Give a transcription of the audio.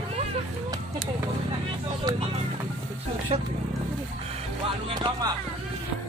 Set.